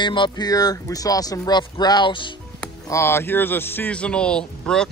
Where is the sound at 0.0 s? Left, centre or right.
Centre.